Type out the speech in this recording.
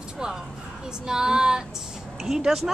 12. He's not. He does not.